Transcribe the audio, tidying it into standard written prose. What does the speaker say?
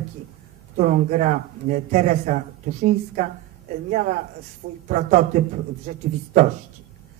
Którą gra Teresa Tuszyńska, miała swój prototyp w rzeczywistości.